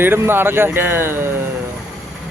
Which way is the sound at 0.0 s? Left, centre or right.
Right.